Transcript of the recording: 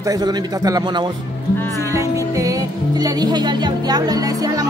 Eso que no invitaste a la mona vos? Sí, la invité. Le dije yo al diablo, le decía a la